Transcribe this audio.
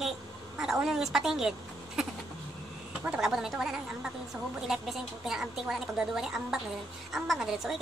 Kay mga kaunon yung pating gyud. Mo to pag-abot naman ito, wala na ambak yung suhubot life vest yung pinaabtik, wala ni pagduduwa ni ambak na diretso.